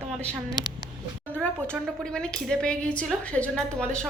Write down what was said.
তোমাদের সামনে। বন্ধুরা, প্রচণ্ড পরিমাণে খিদে পেয়ে গিয়েছিল, সেই জন্য আর তোমাদের সঙ্গে।